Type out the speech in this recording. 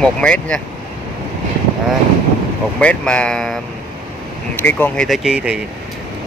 1 mét nha. 1 mét mà cái con Hitachi thì.